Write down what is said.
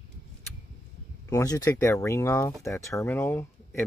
Once you take that ring off, that terminal, it